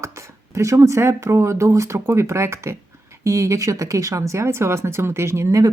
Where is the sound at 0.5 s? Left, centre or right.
Right.